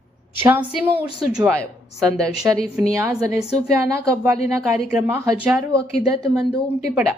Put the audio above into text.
86મો ઉર્સ ઉજવાયો. સંદલ શરીફ, નિયાઝ અને સુફિયાના કવ્વાલીના કાર્યક્રમમાં હજારો અકીદતમંદો ઉમટી પડ્યા.